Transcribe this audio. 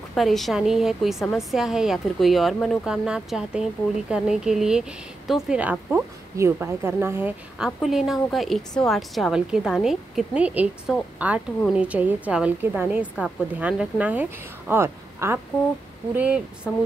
परेशानी है, कोई समस्या है या फिर कोई और मनोकामना आप चाहते हैं पूरी करने के लिए, तो फिर आपको ये उपाय करना है। आपको लेना होगा 108 चावल के दाने। कितने? 108 होने चाहिए चावल के दाने, इसका आपको ध्यान रखना है। और आपको पूरे